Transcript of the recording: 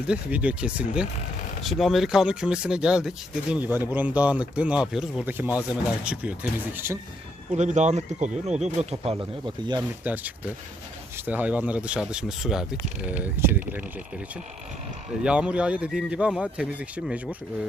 Video kesildi. Şimdi Americano kümesine geldik. Dediğim gibi hani buranın dağınıklığı, ne yapıyoruz? Buradaki malzemeler çıkıyor temizlik için. Burada bir dağınıklık oluyor. Ne oluyor? Burada toparlanıyor. Bakın yemlikler çıktı. İşte hayvanlara dışarıda şimdi su verdik. İçeri giremeyecekleri için. Yağmur yağıyor dediğim gibi ama temizlik için mecbur.